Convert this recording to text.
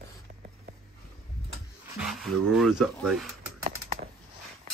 And Aurora's update.